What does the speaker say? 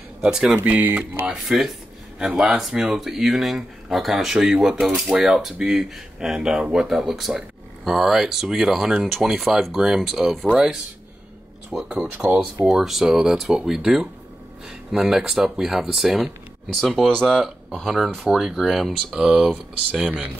That's gonna be my fifth and last meal of the evening. I'll kind of show you what those weigh out to be and what that looks like. All right, so we get 125 grams of rice. That's what coach calls for, so that's what we do. And then next up we have the salmon. And simple as that, 140 grams of salmon.